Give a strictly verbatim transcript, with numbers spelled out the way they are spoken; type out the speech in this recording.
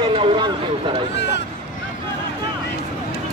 Urang के उतर आई।